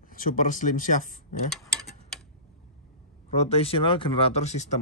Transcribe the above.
Super slim shaft ya. Rotational generator system.